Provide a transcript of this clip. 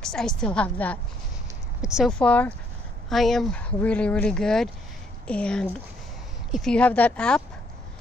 I still have that. But so far, I am really, really good. And if you have that app,